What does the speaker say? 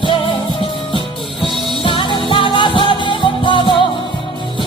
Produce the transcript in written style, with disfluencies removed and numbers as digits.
나는 다가서지 못하고.